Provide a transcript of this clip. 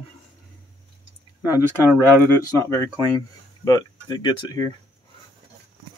I just kind of routed it. It's not very clean, but it gets it here.